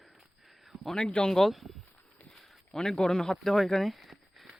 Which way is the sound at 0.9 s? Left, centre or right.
Centre.